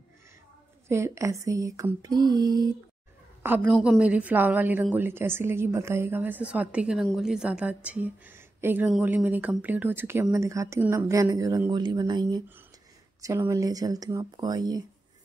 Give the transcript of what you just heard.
फिर ऐसे ये कंप्लीट। आप लोगों को मेरी फ्लावर वाली रंगोली कैसी लगी बताइएगा। वैसे स्वाति की रंगोली ज़्यादा अच्छी है। एक रंगोली मेरी कंप्लीट हो चुकी है। अब मैं दिखाती हूँ नव्या ने जो रंगोली बनाई है। चलो मैं ले चलती हूँ आपको, आइए।